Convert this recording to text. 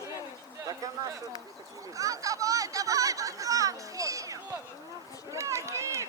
Так а наша Давай, давай, Волкан!